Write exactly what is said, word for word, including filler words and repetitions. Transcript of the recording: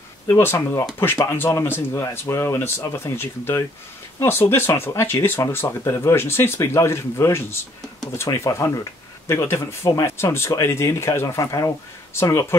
There were some like push buttons on them and things like that as well, and there's other things you can do. And I saw this one, I thought, actually this one looks like a better version. It seems to be loads of different versions of the twenty-five hundred. They've got different formats. Some just got L E D indicators on the front panel, some have got push